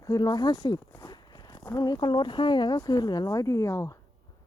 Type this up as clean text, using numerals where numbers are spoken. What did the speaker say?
คืน150ตรงนี้เขาลดให้นะก็คือเหลือ100เดียว